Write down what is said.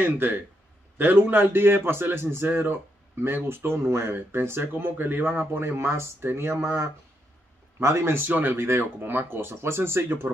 Gente, del 1 al 10, para serles sincero, me gustó 9. Pensé como que le iban a poner más, tenía más dimensión el video, como más cosas. Fue sencillo, pero